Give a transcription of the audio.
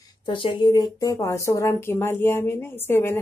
तो चलिए देखते हैं। 500 ग्राम कीमा लिया है मैंने। इसमें मैंने